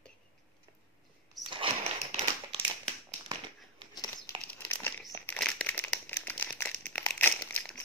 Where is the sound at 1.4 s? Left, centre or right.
Right.